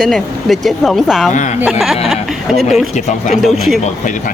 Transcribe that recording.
เนี่ยเดี๋ยว723 ฉันดู 723 ฉันดูคลิป บอกผลิตภัณฑ์